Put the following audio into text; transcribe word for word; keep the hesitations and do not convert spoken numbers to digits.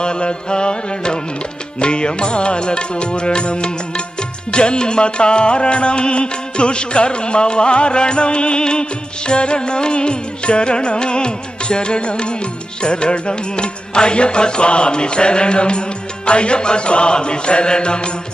ధారణం నియమాల తోరణం జన్మతారణం దుష్కర్మ వారణం శరణం శరణం శరణం శరణం. అయ్యప్ప స్వామి శరణం, అయ్యప్ప స్వామి శరణం.